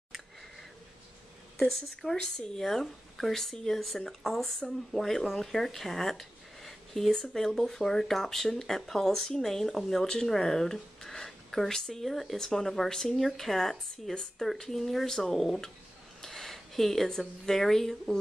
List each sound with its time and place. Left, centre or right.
1.6 s speech: centre
2.1 s speech: left
2.6 s speech: centre